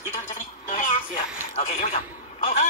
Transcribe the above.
You got it, Tiffany? Yeah. Yeah. Okay, here we go. Oh, hi.